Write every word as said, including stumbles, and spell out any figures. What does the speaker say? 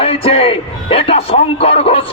হয়েছে, এটা শঙ্কর ঘোষ।